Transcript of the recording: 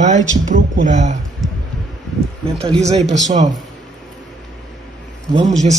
Vai te procurar. Mentaliza aí, pessoal. Vamos ver.